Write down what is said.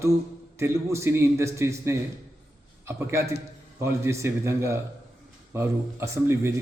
తెలుగు సినీ ఇండస్ట్రీస్నే అపఖ్యాతి పాలు చేసే విధంగా వారు అసెంబ్లీ వేదిక.